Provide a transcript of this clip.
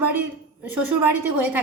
শ্বশুর বাড়িতে হয়ে থাকে।